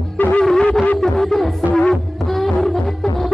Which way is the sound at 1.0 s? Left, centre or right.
Centre.